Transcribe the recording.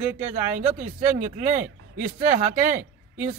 के जाएंगे कि इससे निकलें, इससे हटें। इन।